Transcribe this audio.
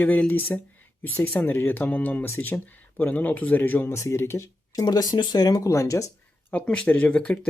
Verildiyse 180 dereceye tamamlanması için buranın 30 derece olması gerekir. Şimdi burada sinüs teoremi kullanacağız. 60 derece ve 40